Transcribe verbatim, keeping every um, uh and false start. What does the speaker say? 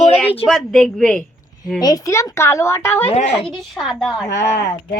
একবার দেখবে। এসেছিলাম কালো আটা হয়ে, তুমি হ্যাঁ। সাজিয়ে দিয়েছো সাদা আটা। হ্যাঁ।